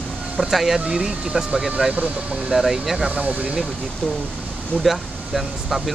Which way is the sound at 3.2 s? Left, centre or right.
Right.